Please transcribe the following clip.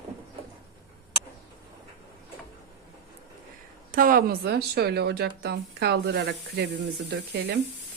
Tavamızı şöyle ocaktan kaldırarak krebimizi dökelim.